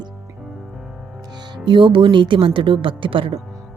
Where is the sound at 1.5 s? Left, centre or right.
Right.